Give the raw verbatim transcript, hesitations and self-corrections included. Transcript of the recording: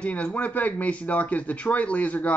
Has Winnipeg, Macy Doc has Detroit, Laser God.